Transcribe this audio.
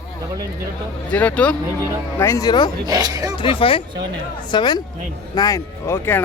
9902. 02. 90. 90. 35. 35. 79. 7. 9. 9. Okay ಅಣ್ಣ.